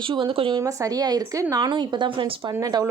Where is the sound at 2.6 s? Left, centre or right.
Right.